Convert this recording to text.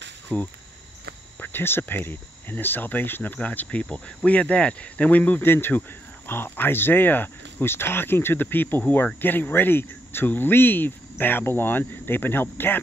Who participated in the salvation of God's people. We had that. Then we moved into Isaiah, who's talking to the people who are getting ready to leave Babylon. They've been held captive.